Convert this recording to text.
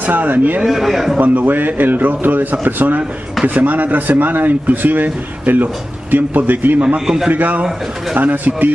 A Daniel cuando ve el rostro de esas personas que semana tras semana, inclusive en los tiempos de clima más complicados, han asistido.